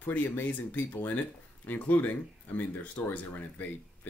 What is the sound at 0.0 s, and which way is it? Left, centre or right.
Speech, left.